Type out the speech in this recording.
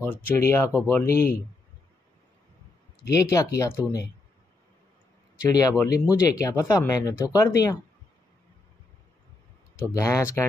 और चिड़िया को बोली, ये क्या किया तूने? चिड़िया बोली, मुझे क्या पता, मैंने तो कर दिया। तो भैंस कहने।